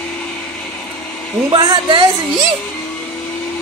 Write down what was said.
1/10. Ih!